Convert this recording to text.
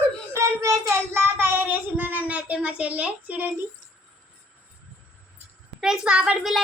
చూడండి ఫ్రెండ్స్, ఎలా తయారు చేసిందో నన్ను అయితే మా చెల్లె. చూడండి ఫ్రెండ్స్, పాపడి పిల్ల.